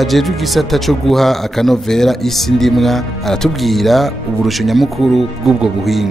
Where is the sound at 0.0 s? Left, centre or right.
Centre.